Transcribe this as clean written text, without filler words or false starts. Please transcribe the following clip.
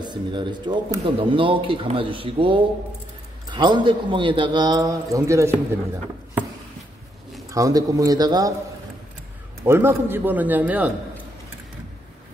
있습니다. 그래서 조금 더 넉넉히 감아주시고 가운데 구멍에다가 연결하시면 됩니다. 가운데 구멍에다가 얼마큼 집어넣냐면